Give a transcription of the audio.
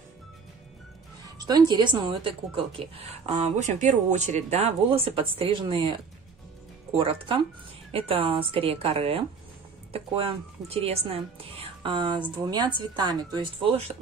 Что интересно у этой куколки? В общем, в первую очередь, да, волосы подстриженные коротко. Это скорее каре такое интересное, с двумя цветами. То есть